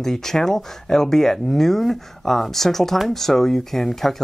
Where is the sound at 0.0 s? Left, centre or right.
Centre.